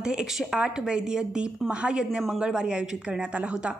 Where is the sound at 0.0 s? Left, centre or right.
Centre.